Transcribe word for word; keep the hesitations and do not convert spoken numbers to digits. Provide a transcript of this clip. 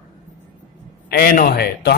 N O है। तो।